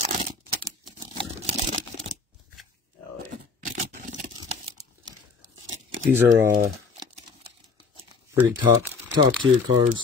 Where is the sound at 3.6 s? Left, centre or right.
Right.